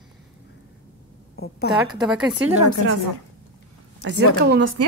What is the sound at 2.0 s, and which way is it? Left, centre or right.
Speech, centre.